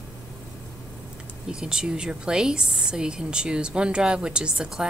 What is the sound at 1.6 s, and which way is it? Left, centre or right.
A woman's voice, centre.